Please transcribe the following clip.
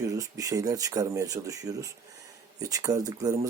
Bir şeyler çıkarmaya çalışıyoruz. Ve çıkardıklarımız